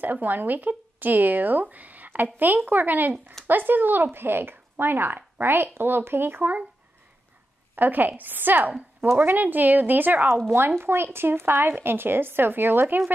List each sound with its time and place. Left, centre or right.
0.0 s speech: right
7.7 s speech: right